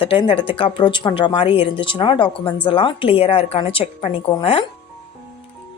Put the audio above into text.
இந்த இடத்துக்கு அப்ரோச் பண்ணுற மாதிரி இருந்துச்சுன்னா டாக்குமெண்ட்ஸ் எல்லாம் கிளியராக இருக்கான்னு செக் பண்ணிக்கோங்க.